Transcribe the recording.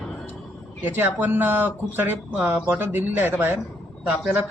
याचे आपण खूप सारे बॉटल दिलेले आहेत बाहेर, तर आपल्याला.